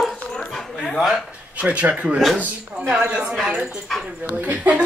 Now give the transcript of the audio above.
Oh, you got it? Should I check who it is? No, it doesn't matter. Just get a really.